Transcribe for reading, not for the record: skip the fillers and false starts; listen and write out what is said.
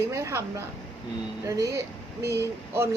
ไม่ทำละ อืม เดี๋ยวนี้มีโอน